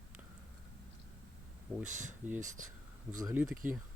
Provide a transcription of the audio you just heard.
Ось є взагалі такі.